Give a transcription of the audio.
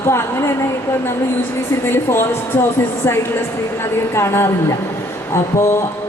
അപ്പോൾ അങ്ങനെ തന്നെ ഇപ്പോൾ നമ്മൾ യൂഷ്വലി സിനിമയിൽ ഫോറസ്റ്റ് ഓഫീസേഴ്സ് ആയിട്ടുള്ള സ്ത്രീകൾ അധികം കാണാറില്ല. അപ്പോൾ